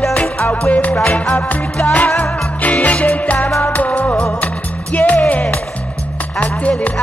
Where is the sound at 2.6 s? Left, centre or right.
Left.